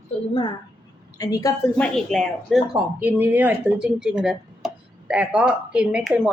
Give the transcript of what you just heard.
ซื้อมา อันนี้ก็ซื้อมาอีกแล้ว เรื่องของกินนี่หน่อยซื้อจริง ๆ เลย แต่ก็กินไม่เคยหมด